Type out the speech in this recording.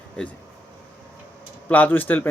এই যে palazzo style.